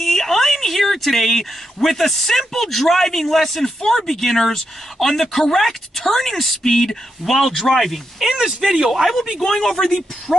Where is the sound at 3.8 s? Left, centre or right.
Centre.